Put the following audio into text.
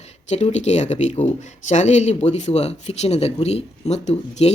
ಚಟುವಟಿಕೆಯಾಗಬೇಕು. ಶಾಲೆಯಲ್ಲಿ ಬೋಧಿಸುವ ಶಿಕ್ಷಣದ ಗುರಿ ಮತ್ತು ಧ್ಯೇಯ.